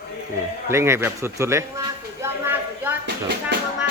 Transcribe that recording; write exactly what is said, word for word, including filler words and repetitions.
อืมเร่งให้แบบสุดๆเลย มากสุดยอดมากสุดยอดช่างมาก